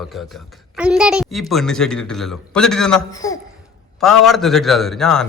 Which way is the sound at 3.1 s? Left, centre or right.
Centre.